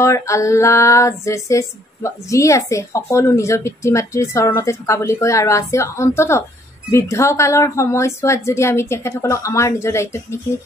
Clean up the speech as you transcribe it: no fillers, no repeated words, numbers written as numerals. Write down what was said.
আল্লাহ, জেচেছ যি আছে সকলো নিজৰ পিতৃ মাতৃৰ চৰণতে থকা বুলি কয় আৰু আছে। অন্ততঃ বৃদ্ধকালৰ সময়ছোৱাত যদি আমি তেখেতসকলক আমাৰ নিজৰ দায়িত্বখিনি।